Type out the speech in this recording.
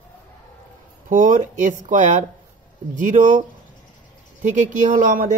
4 square 0 থেকে কি হলো আমাদের?